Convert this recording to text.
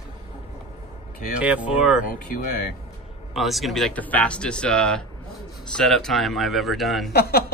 KF4 OQA. Well, this is gonna be like the fastest setup time I've ever done.